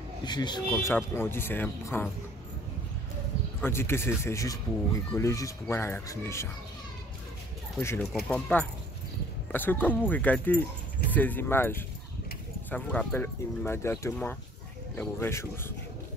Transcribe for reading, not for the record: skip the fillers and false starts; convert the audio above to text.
Juste comme ça, on dit c'est un prank. On dit que c'est juste pour rigoler, juste pour voir la réaction des gens. Moi, je ne comprends pas. Parce que quand vous regardez ces images, ça vous rappelle immédiatement les mauvaises choses.